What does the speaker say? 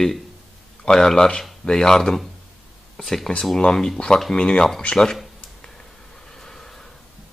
Ayarlar ve yardım sekmesi bulunan bir ufak bir menü yapmışlar.